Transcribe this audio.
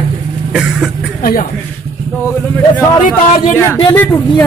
अच्छा, एह् सारी तार जेह्ड़ी ऐ डेली टुटदी ऐ।